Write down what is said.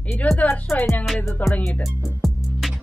20 വർഷമായി ഞങ്ങൾ ഇത് തുടങ്ങിയിട്ട്.